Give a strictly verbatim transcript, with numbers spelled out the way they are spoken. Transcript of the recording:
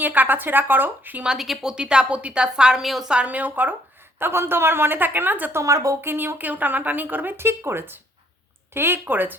কাটাছেড়া করো, সীমাদিকে পতিতা পতিতা সারমেয় সারমেয় করো, তখন তোমার মনে থাকে না যে তোমার বউকে নিয়েও কেউ টানাটানি করবে। ঠিক করেছে, ঠিক করেছে।